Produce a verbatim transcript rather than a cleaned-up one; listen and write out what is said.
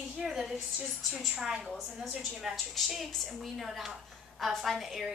Here that it's just two triangles, and those are geometric shapes, and we know how to uh, find the area.